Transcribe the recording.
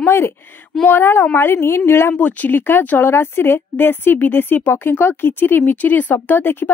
ସମୟରେ ମରାଳ ମାଳିନୀ ନୀଳାମ୍ବୁ ଚିଲିକା ଜଳରାଶିରେ ଦେଶୀ ବିଦେଶୀ ପକ୍ଷୀଙ୍କ କିଚିରି ମିଚିରି ଶବ୍ଦ ଦେଖିବା।